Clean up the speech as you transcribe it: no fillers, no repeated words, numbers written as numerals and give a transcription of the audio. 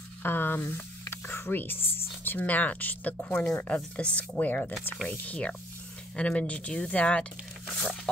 crease to match the corner of the square that's right here. And I'm going to do that for